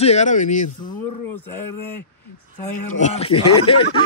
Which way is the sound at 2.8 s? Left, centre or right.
Centre.